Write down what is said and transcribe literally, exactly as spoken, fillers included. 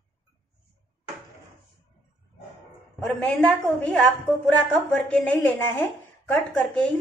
और मैदा को भी आपको पूरा कप भर के नहीं लेना है, कट करके ही।